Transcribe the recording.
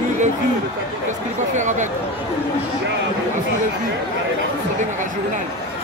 Revue, qu'est-ce qu'il va faire avec? Revue, c'est un journal.